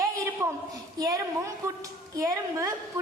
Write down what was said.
இருப்போம். எறும்பு.